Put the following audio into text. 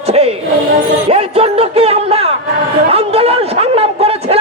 এর জন্য কি আমরা আন্দোলন সংগ্রাম করেছিলাম?